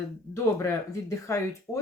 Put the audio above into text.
Добре віддихають.